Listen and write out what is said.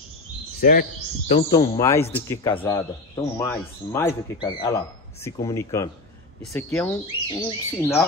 Certo? Então tão mais do que casada. Tão mais do que casada. Olha lá, se comunicando. Isso aqui é um sinal.